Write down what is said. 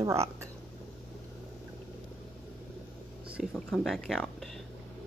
The rock. See if it'll come back out.